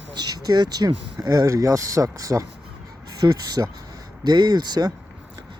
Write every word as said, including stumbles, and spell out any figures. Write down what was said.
Şikayetçiyim eğer yasaksa, suçsa, değilse.